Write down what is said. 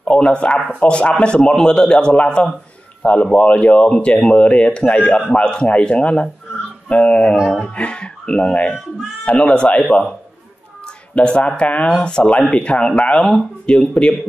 អូនស្អាប់អូស្អាប់មិនសមុទ្រមើលទៅដូចអត់ស្រឡះសោះថាលវល់យកមិនចេះមើលទេថ្ងៃវាអត់បើកថ្ងៃអញ្ចឹងណាហ្នឹងហើយអានោះដោយសារអីបងដោយសារការស្រឡាញ់ពីខាងដើមយើងប្រៀប។